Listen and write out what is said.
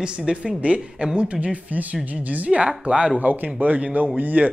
Se defender, é muito difícil de desviar. Claro, o Halkenburg não ia